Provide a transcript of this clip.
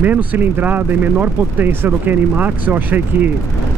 Menos cilindrada e menor potência do que a NMAX, eu achei que